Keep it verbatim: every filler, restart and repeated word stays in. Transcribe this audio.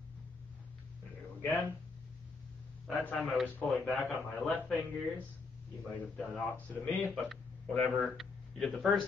There we go again. That time I was pulling back on my left fingers. You might have done opposite of me, but whatever you did the first